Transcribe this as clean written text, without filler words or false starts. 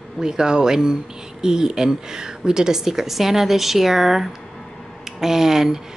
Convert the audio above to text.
We go and eat, and we did a Secret Santa this year, and